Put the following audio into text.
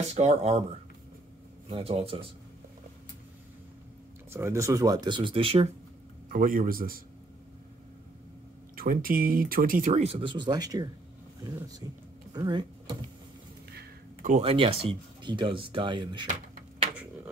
Beskar armor. That's all it says. So, and this was what? This was this year? Or what year was this? 2023. So this was last year. Yeah, see. All right. Cool. And yes, he does die in the show.